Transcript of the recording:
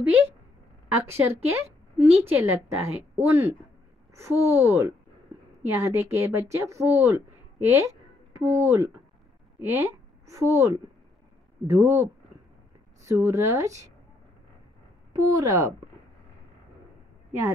भी अक्षर के नीचे लगता है। उन, फूल। यहाँ देखिए बच्चे, फूल, ये फूल, ये फूल, धूप, सूरज, पूरब। यहाँ।